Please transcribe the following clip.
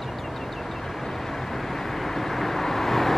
(no speech)